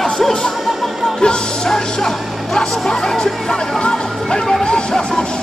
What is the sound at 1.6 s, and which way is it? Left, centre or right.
Music, centre.